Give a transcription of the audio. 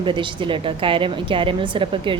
പ്രതീക്ഷിച്ചില്ല കേട്ടോ. കാരമൽ സിറപ്പൊക്കെ.